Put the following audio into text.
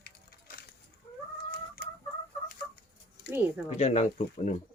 มีซะบ่ คือจังดังปลุกอันหนึง